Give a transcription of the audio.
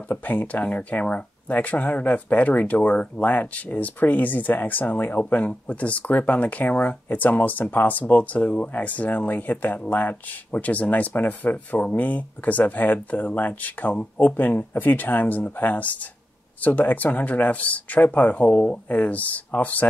The paint on your camera. The X100F battery door latch is pretty easy to accidentally open. With this grip on the camera, it's almost impossible to accidentally hit that latch, which is a nice benefit for me because I've had the latch come open a few times in the past. So the X100F's tripod hole is offset.